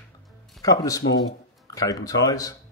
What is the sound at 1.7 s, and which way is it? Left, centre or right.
Speech, centre.